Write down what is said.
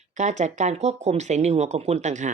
การจัดการควบคุมเสียงในหัวของคุณต่างหาก